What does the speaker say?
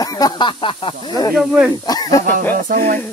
Rất cho mình. Vào sâu anh.